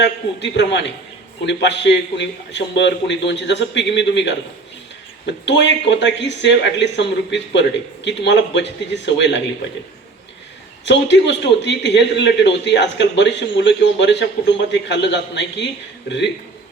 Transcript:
कुवतीप्रमाणे कुणी 500, कुणी 100, कुणी 200, जसं पिग्मी तुम्ही करता. मग तो एक होता की save at least some rupees per day, की तुम्हाला बचतीची सवय लागली पाहिजे. चौथी गोष्ट होती ती हेल्थ रिलेटेड होती. आजकाल बरेचसे मुलं किंवा बऱ्याचशा कुटुंबात हे खाल्लं जात नाही की.